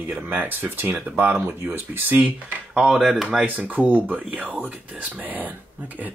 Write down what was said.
You get a max 15 at the bottom with USB-C. All that is nice and cool, but yo, look at this, man. Look at